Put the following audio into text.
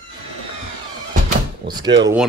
On a scale of 1